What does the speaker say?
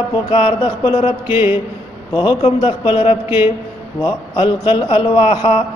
په کار د خپل رب کې، په حکم د خپل رب کې. والقى الالواح.